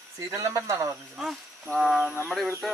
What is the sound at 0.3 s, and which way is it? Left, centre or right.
Speech, right.